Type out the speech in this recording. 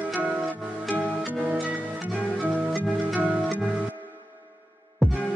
(no speech)